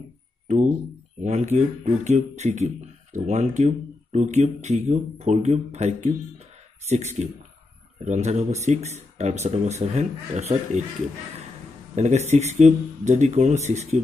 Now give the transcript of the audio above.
2, 1 cube, 2 cube, 3 cube. তো 1 cube, 2 cube, 3 cube, 4 cube, 5 cube, 6 cube. এইটো আনচাৰটো হ'ব 6, তাৰপিছত হ'ব 7, তাৰপিছত 8 কিউব। তেনেকৈ 6 কিউব যদি কৰোঁ, 6 কিউব।